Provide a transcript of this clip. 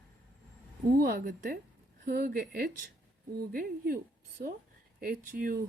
ಉ ಆಗುತ್ತೆ. ಹಗೆ H, ಉಗೆ you. So HU.